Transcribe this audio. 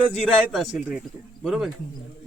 जिरायत असेल रेट तो, बरोबर आहे?